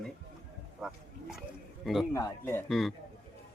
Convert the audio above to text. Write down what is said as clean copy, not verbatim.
ఇంగో. అట్లే.